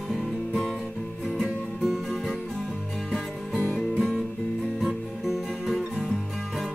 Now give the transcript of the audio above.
(no speech)